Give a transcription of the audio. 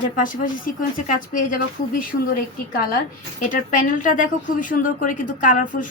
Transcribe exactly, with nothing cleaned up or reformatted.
পাশাপাশি সিকোয়েন্সের কাজ পেয়ে যাবে। খুবই সুন্দর একটি কালার। এটার প্যানেলটা দেখো, খুবই সুন্দর করে কিন্তু কালারফুল।